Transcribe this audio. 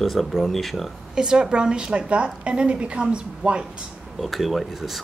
First are brownish. It starts brownish like that, and then it becomes white. Okay, white is a.